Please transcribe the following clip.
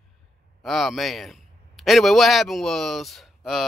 Oh, man. Anyway, what happened was,